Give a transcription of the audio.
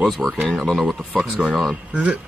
Was working. I don't know what the fuck's going on. Is it?